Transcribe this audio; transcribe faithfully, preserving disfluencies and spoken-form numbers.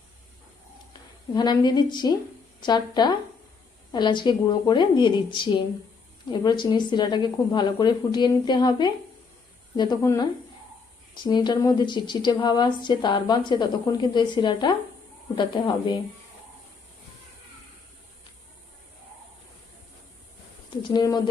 এখানে আমি দিয়ে দিচ্ছি চারটা এলাচকে গুঁড়ো করে দিয়ে দিচ্ছি। এরপরে চিনির শিরাটাকে খুব ভালো করে ফুটিয়ে নিতে হবে। যতক্ষণ না চিনিটার মধ্যে চিটচিটে ভাব আসছে, তার বাঁধছে, ততক্ষণ কিন্তু এই শিরাটা ফুটাতে হবে। তো চিনির মধ্যে।